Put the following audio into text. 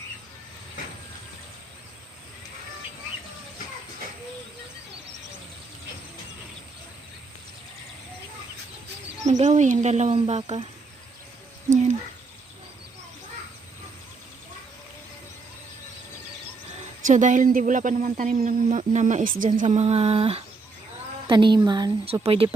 Nag-away yung dalawang baka. Yan. So dahil hindi wala pa naman tanim na mais dyan sa mga taniman, so pwede pa.